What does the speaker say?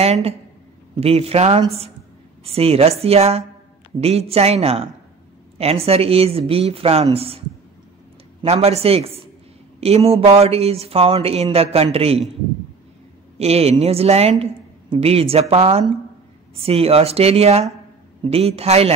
B. France, C. Russia, D. China. Answer is B. France. Number 6. Emu bird is found in the country. A. New Zealand, B. Japan, C. Australia, D. Thailand.